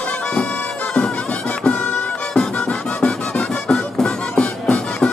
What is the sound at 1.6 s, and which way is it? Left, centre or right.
Music, centre.